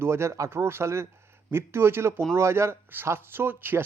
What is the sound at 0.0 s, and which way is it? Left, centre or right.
Speech, right.